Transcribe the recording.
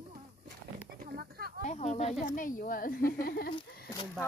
Hậu là cho này vừa.